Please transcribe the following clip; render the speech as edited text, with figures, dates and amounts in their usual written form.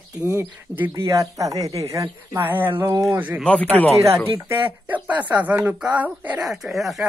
Pertinho, de Beato para Verdejante, mas é longe. 9 quilômetros. Tirar de pé, eu passava no carro, era.